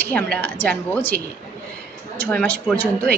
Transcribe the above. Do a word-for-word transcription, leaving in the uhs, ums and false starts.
আমরা জানবো যে ছয় মাস পর্যন্ত।